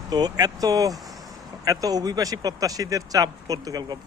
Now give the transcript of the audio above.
তো এত এত অভিবাসী প্রত্যাশীদের চাপ পর্তুগাল।